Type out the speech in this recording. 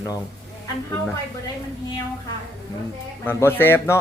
น้อง อันเผาไว้บ่ได้มันแห้วค่ะ มันบ่แซ่บเนาะ